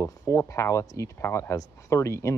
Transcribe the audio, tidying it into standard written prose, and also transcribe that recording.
Of 4 pallets. Each pallet has 30 in